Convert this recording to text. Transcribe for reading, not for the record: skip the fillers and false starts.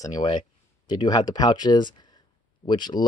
Anyway, they do have the pouches, which